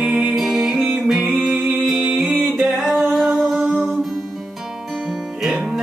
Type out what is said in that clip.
Me down in.